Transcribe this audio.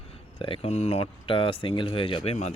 তো এখন নটটা সিঙ্গেল হয়ে যাবে, মাদি।